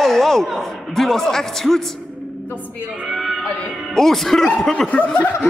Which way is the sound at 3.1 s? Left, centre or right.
Centre.